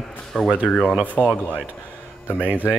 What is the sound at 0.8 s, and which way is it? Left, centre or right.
Speech, centre.